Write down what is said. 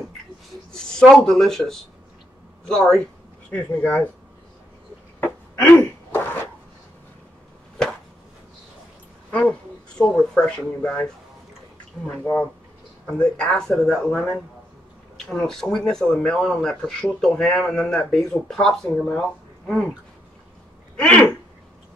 So delicious. Sorry. Excuse me, guys. So refreshing, you guys. Oh my god. And the acid of that lemon and the sweetness of the melon on that prosciutto ham, and then that basil pops in your mouth.